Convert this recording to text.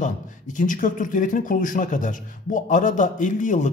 2. Köktürk Devleti'nin kuruluşuna kadar bu arada 50 yıllık